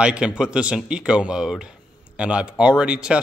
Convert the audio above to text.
I can put this in eco mode, and I've already tested.